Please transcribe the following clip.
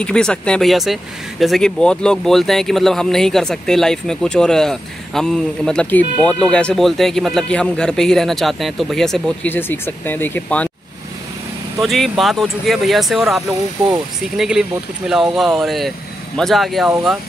सीख भी सकते हैं भैया से। जैसे कि बहुत लोग बोलते हैं कि मतलब हम नहीं कर सकते लाइफ में कुछ, और हम मतलब कि बहुत लोग ऐसे बोलते हैं कि मतलब कि हम घर पे ही रहना चाहते हैं, तो भैया से बहुत चीज़ें सीख सकते हैं। देखिए पान तो जी बात हो चुकी है भैया से, और आप लोगों को सीखने के लिए बहुत कुछ मिला होगा और मज़ा आ गया होगा।